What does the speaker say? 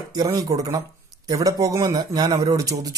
ഇറങ്ങിക്കൊടുക്കണം. എവിടെ പോകുമെന്ന് ഞാൻ അവരോട് ചോദിച്ചു.